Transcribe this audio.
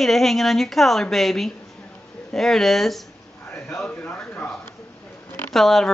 Hanging on your collar, baby. There it is. How the hell get on her collar? Fell out of her.